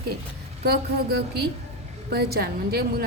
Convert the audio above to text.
Okay. क ख ग की पहचान म्हणजे मुलांना.